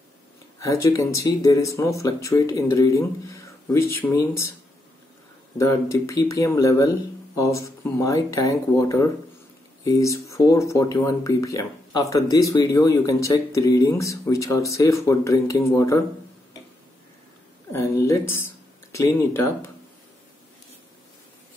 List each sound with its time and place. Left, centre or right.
0.8 s speech: centre
5.6 s speech: centre
17.6 s speech: centre